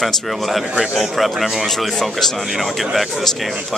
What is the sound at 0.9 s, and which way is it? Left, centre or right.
A man's voice, centre.